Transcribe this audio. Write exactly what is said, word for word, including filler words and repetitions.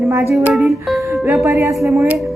माझे वडील व्यापारी असल्यामुळे.